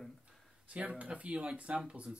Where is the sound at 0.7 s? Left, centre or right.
Right.